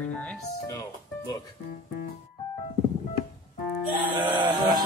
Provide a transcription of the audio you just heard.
Nice. No, look.